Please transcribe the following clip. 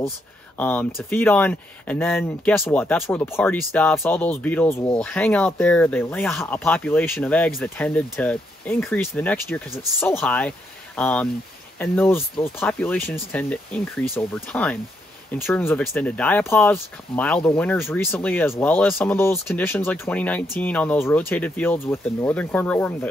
To feed on. And then guess what? That's where the party stops. All those beetles will hang out there. They lay a population of eggs that tended to increase the next year because it's so high. And those populations tend to increase over time. In terms of extended diapause, milder winters recently, as well as some of those conditions like 2019 on those rotated fields with the northern corn rootworm,